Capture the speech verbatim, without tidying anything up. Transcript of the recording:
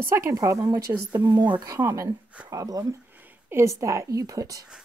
The second problem, which is the more common problem, is that you put